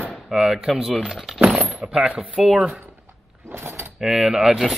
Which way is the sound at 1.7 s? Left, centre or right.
Centre.